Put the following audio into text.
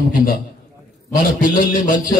కింద మన పిల్లల్ని మంచి.